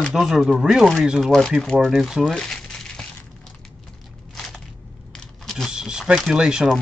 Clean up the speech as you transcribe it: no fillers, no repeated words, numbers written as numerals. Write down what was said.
Those are the real reasons why people aren't into it. Just speculation on